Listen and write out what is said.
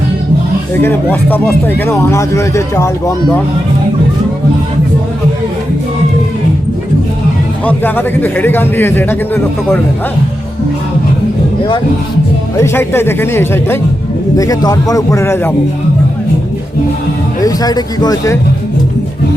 এখানে বস্তা বস্তা এখানেও আনাজ রয়েছে, চাল, গম, ধান সব জায়গাতে কিন্তু হেরিগান দিয়েছে, এটা কিন্তু লক্ষ্য করবেন। হ্যাঁ, এবার এই সাইডটাই দেখে নিই, এই সাইডটাই দেখে তারপরে উপরে যাবো। এই সাইডে কি করেছে?